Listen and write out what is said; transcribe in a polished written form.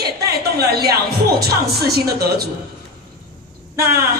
也带动了2户创四星的得主。那。